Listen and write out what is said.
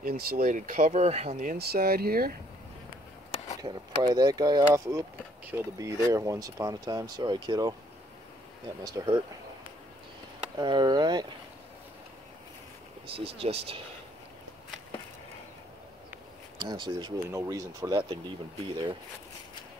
Insulated cover on the inside here. Kind of pry that guy off. Oop, killed a bee there once upon a time. Sorry, kiddo. That must have hurt. Alright. This is just... Honestly, there's really no reason for that thing to even be there.